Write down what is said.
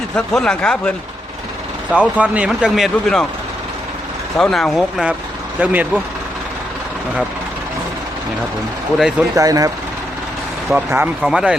ทนหลังคาเพิ่น เสาท่อนนี่มันจักเมตรบุพี่น้อง เสาหน้าหกนะครับ จักเมตรบุนะครับ นี่ครับผม ผู้ใดสนใจนะครับ สอบถามเข้ามาได้